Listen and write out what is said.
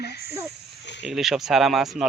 এগুলি সব সারা মাছ।